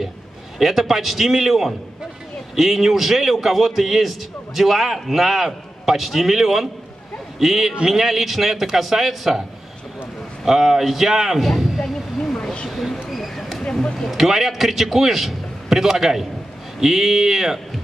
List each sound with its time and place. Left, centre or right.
0.6 s a man's voice: centre
10.4 s a man's voice: centre
12.2 s a sound: centre
12.6 s a sound: centre
13.7 s speech: centre
14.0 s a man's voice: centre